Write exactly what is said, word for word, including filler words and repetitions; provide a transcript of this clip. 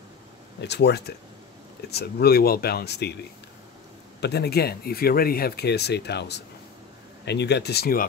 It's worth it. It's a really well-balanced T V. But then again, if you already have K S eight thousand and you got this new